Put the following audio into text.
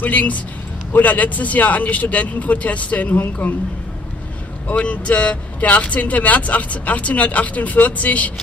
Frühlings oder letztes Jahr an die Studentenproteste in Hongkong. Und der 18. März 1848.